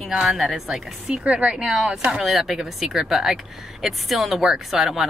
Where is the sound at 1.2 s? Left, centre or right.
Right.